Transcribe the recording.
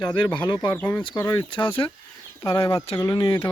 যাদের ভালো পারফরমেন্স করার ইচ্ছা আছে তারা এই বাচ্চাগুলো নিয়ে নিতে।